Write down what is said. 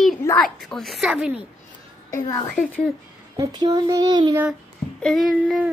Likes on 70, and I'll hit you if you're in the game, you know.